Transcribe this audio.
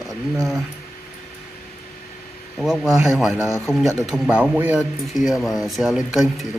Ấn các bác hay hỏi là không nhận được thông báo mỗi khi mà xe lên kênh thì.